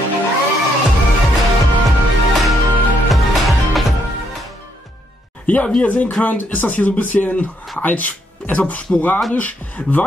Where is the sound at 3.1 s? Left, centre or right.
Centre.